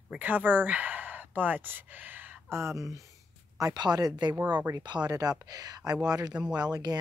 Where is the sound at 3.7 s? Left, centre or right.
Right.